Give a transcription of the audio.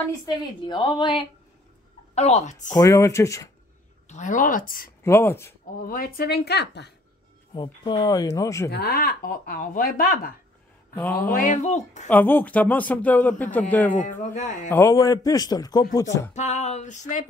Niste vidli, ovo je lovac. Koji je ovo čiča? To je lovac. Lovac? Ovo je crvenkapa. Opa, i nožem. Da, a ovo je baba. A ovo je vuk. A vuk, tamo sam teo da pitam gde je vuk. Evo ga, evo. A ovo je pištolj, ko puca? Pa sve.